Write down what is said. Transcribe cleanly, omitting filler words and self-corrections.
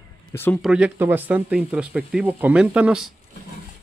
Es un proyecto bastante introspectivo. Coméntanos.